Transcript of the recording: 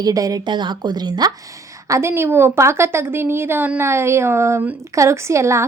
ಡೈರೆಕ್ಟಾಗಿ ಹಾಕೋದ್ರಿಂದ. ಅದೇ ನೀವು ಪಾಕ ತೆಗ್ದು ನೀರನ್ನು ಕರಗಿಸಿ ಎಲ್ಲ.